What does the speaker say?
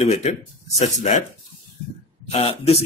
Elevated such that this